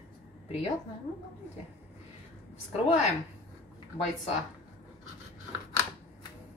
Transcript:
Приятно. Ну, давайте. Вскрываем бойца.